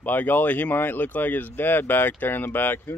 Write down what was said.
By golly, he might look like his dad back there in the back. Who